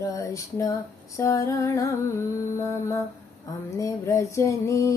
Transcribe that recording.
કૃષ્ણ શરણમ મમ. અમને વ્રજની.